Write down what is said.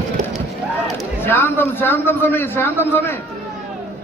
శాంతం శాంతం సమీ, శాంతం సమీ.